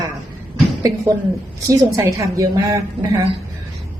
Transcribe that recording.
เป็นคนขี้สงสัยถามเยอะมากนะคะ